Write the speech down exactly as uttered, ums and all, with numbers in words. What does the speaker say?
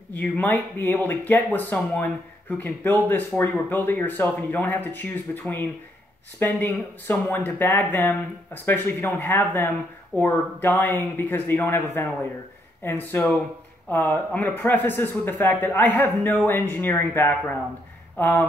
You might be able to get with someone who can build this for you or build it yourself, and you don't have to choose between spending someone to bag them, especially if you don't have them, or dying because they don't have a ventilator. And so uh, I'm gonna preface this with the fact that I have no engineering background. Um,